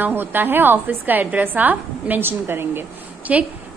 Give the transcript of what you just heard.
होता है, ऑफिस का एड्रेस आप मेंशन करेंगे, ठीक।